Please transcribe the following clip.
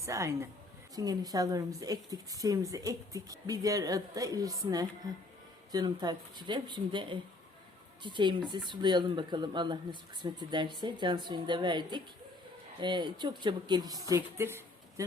Aynı. Çingene şalvarımızı ektik, çiçeğimizi ektik. Bir diğer adı da ilerisine canım takipçilerim. Şimdi çiçeğimizi sulayalım bakalım, Allah nasip kısmet ederse. Can suyunu da verdik. Çok çabuk gelişecektir.